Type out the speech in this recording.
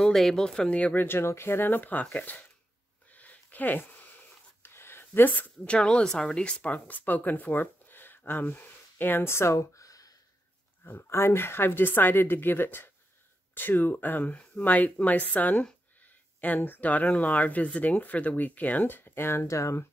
Label from the original kit and a pocket. Okay. This journal is already spoken for, and so I've decided to give it to my son and daughter-in-law are visiting for the weekend, and